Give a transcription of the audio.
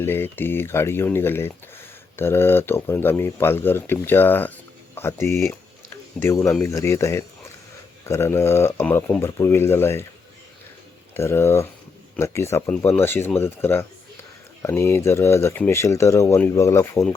ती गाडी घेऊन निघाले आहेत. तर तोपर्यंत आम्ही पालघर टीमच्या हाती देऊन आम्ही घरी येत आहेत, कारण आम्हाला पण भरपूर वेळ झाला आहे. तर नक्कीच आपण पण अशीच मदत करा आणि जर जखमी असेल तर वन विभागाला फोन.